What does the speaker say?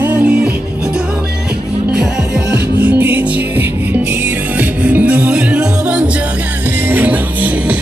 어둠에 가려 빛을 잃어 노을로 번져가네.